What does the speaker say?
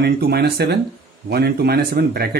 Into -7, 1 into -7 bracket.